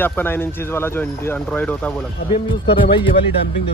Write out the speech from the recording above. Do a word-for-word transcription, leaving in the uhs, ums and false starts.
आपका nine inches वाला जो एंड्रॉइड होता है वो लगता है। अभी हम यूज़ कर रहे हैं भाई ये वाली डैम्पिंग।